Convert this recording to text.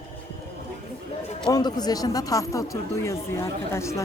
19 yaşında tahta oturduğu yazıyor arkadaşlar.